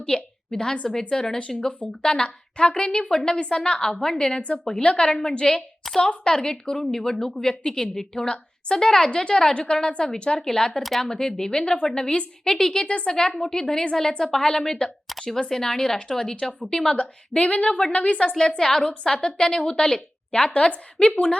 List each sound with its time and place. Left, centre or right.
0.1 s a woman's voice: left
1.4 s a woman's voice: left
4.4 s a woman's voice: left
4.6 s a woman's voice: left
5.8 s a sound: centre
6.2 s a woman's voice: centre
17.0 s a woman's voice: left
18.2 s a woman's voice: centre